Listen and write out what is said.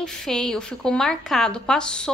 Feio, ficou marcado, passou.